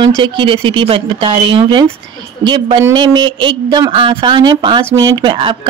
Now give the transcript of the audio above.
लोंचे की रेसिपी बता रही हूँ फ्रेंड्स। ये बनने में एकदम आसान है, 5 मिनट में आपका।